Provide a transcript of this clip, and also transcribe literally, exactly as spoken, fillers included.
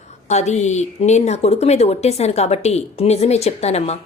అది నేను నా కొడుకు మీద ఒట్టేశాను కాబట్టి నిజమే చెప్తానమ్మా.